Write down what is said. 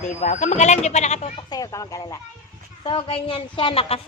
Diba? Huwag ka mag-alala, di ba nakatutok sa'yo? Huwag ka mag-alala. So, ganyan siya.